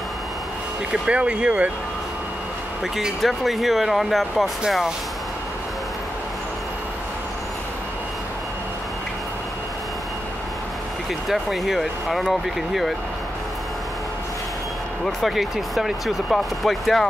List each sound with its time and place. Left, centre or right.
0.9 s speech: centre
3.0 s speech: centre
11.2 s speech: centre
15.0 s speech: centre